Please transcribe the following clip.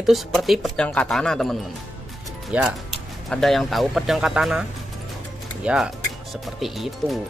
Itu seperti pedang katana teman-teman. Ya, ada yang tahu pedang katana? Ya, seperti itu.